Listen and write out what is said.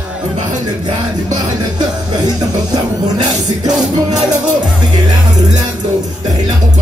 Ang mahalaga, di mahalaga, kahit ang pagtawag mo na isigaw ang pangalan ko. Di kailangan Orlando, dahil ako.